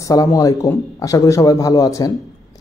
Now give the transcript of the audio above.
আসসালামু আলাইকুম। আশা করি সবাই ভালো আছেন।